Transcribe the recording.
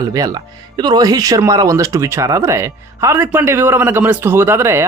ಅಲ್ವೇ ಅಲ್ಲ. ಇದು ರೋಹಿತ್ ಶರ್ಮಾರ ಒಂದಷ್ಟು ವಿಚಾರ. ಆದರೆ ಹಾರ್ದಿಕ್ ಪಾಂಡ್ಯ ವಿವರವನ್ನು ಗಮನಿಸ್ತಾ ಹೋಗೋದಾದ್ರೆ,